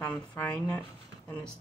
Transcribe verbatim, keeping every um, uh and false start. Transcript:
I'm frying it, and it's